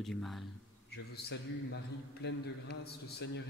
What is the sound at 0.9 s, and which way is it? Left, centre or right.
Speech, left.